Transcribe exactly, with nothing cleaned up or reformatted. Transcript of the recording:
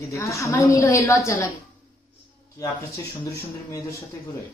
কি দেখতে সুন্দর না? আমার নিল এ লজ্জা লাগে। কি আপনার চেয়ে সুন্দর সুন্দর মেয়েদের সাথে ঘুরে?